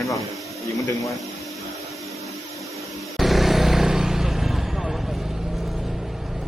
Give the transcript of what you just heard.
ห็นป่ะหญิงมันดึงไว้